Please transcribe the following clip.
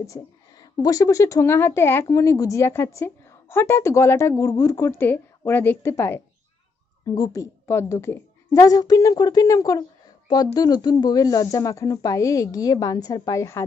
বসে বসে ঠোঙা হাতে এক মনে গুজিয়া খাচ্ছে। হঠাৎ গলাটা গুড়গুড় করতে ওরা দেখতে পায় গুপি পদ্মকে। যাও যাও, পিন্নাম করো, পিন্নাম করো। পদ্ম নতুন বউয়ের লজ্জা মাখানো পায়ে এগিয়ে বাঞ্ছার পায়ে হাত।